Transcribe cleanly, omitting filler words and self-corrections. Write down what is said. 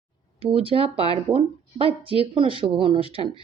পূজা পার্বণ বা যে কোনো শুভ অনুষ্ঠান।